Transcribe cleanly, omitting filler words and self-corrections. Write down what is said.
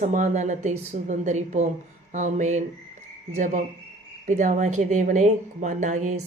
சமாதானத்தை சுதந்தரிப்போம். ஆமேன். ஜெபம். பிதாவாகிய தேவனே, குமாரனாகிய.